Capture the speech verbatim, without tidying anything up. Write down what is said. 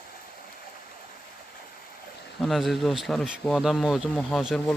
Mana, aziz do'stlar, ushbu odam o'zi muhojir bo'lib.